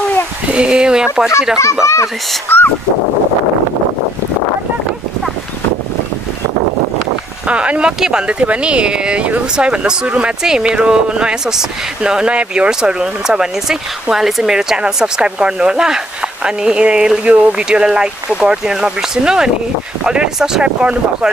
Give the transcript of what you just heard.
ए यहाँ पर्खिराख्नु भएको रहेछ। अनि म के भन्दै थिएँ भने यो सबैभन्दा सुरुमा चाहिँ मेरो नयाँ भ्युवर्सहरू हुनुहुन्छ भने चाहिँ उहाँले चाहिँ मेरो च्यानल सब्सक्राइब गर्नुहोला, अनि यो भिडियोलाई लाइक गरिदिन नबिर्सिनु, अनि अलरेडी सब्सक्राइब गर्नुभएको।